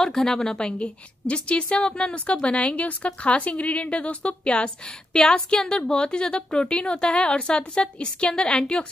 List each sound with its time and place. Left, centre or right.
0.0 s a woman's voice: centre